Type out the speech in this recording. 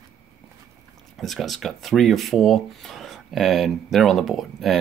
This guy's got 3 or 4, and they're on the board.